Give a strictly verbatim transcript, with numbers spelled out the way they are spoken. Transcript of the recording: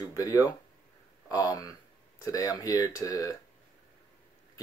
Video. Um, today I'm here to